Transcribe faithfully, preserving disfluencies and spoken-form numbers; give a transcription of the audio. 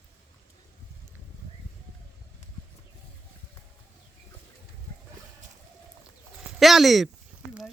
এ আলিফ।